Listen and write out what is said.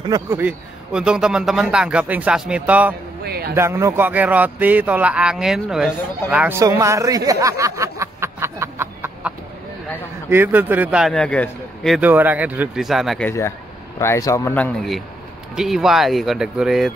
Ngono kuwi. Untung teman-teman tanggap ing Sasmito ndang nukokke roti tolak angin wis langsung mari. Itu ceritanya, guys. Itu orangnya duduk di sana, guys ya. Ra iso meneng iki. Iki Iwa iki kondektore.